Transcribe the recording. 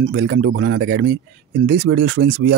Welcome to Bholanath Academy. In this video students, we are